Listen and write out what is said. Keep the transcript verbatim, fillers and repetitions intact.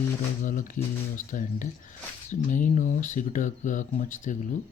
రోగాలకి వస్తాయంటే మెయిన్ సిగటాకు ఆకుమచ్చ తెగులు.